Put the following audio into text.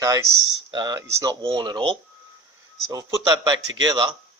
Case is not worn at all. So we've put that back together.